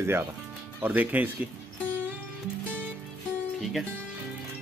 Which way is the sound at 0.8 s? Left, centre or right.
Centre.